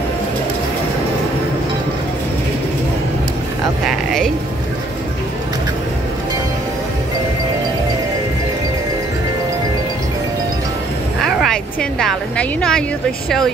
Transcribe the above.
Okay. All right, $10. Now, you know I usually show